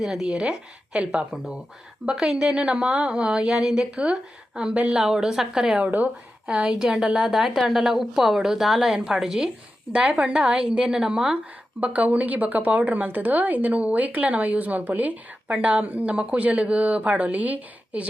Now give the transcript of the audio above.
ದಿನ ದೀಯರೆ ಹೆಲ್ಪ್ ಆಪುಂಡು. ಬೊಕ್ಕ ಇಂದೆನ್ ನಮ್ಮ ಯಾನ್ ಇಂದೆಕ್ ಬೆಲ್ಲ ಆವೊಡು, ಸಕ್ಕರೆ ಆವೊಡು, ಇಜ್ಜಾಂಡಲ ದಾಯ್ತಾಂಡಲ ಉಪ್ಪು ಆವೊಡು, ದಾಲ ಏನ್ ಪಾಡುಜಿ. ದಾಯೆ ಪಂಡ ಇಂದೆನ್ ನಮ್ಮ ಬೊಕ್ಕ ಉಣುಗಿ ಬೊಕ್ಕ ಪೌಡ್ರ್ ಮಲ್ತುದು ಇಂದೆನ್ ಒಯ್ಕ್ಲ ನಮ ಯೂಸ್ ಮಲ್ಪೊಲಿ. ಪಂಡ ನಮ್ಮ ಕೂಜಲ್ಗ್ ಪಾಡೊಲಿ.